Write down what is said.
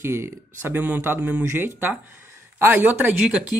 Que saber montar do mesmo jeito, tá? Ah, e outra dica aqui.